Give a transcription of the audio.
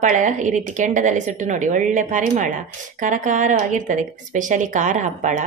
ಹಪ್ಪಳ ಈ ರೀತಿ ಕೆಂಡದಲ್ಲಿ ಸುಟ್ಟು ನೋಡಿ, ಒಳ್ಳೆ ಪರಿಮಳ, ಕರಕಾರವಾಗಿರ್ತದೆ. ಸ್ಪೆಷಲಿ ಖಾರ ಹಪ್ಪಳ.